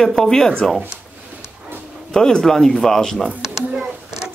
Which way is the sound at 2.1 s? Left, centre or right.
Centre.